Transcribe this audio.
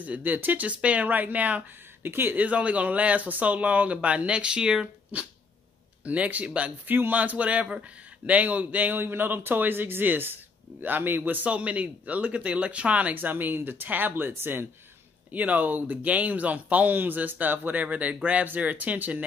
The attention span right now, the kid is only going to last for so long, and by next year, by a few months, whatever, they ain't gonna even know them toys exist. I mean, with so many, look at the electronics. I mean, the tablets and, you know, the games on phones and stuff, whatever, that grabs their attention.